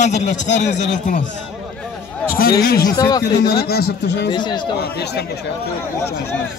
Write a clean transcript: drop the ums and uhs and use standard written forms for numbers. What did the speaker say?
Chiqaringizlar, iltimos. Chiqaring, shu setkadan nari qarshi tashlaringiz. 5 tovoq. 5dan boshlayapti, 4, 3.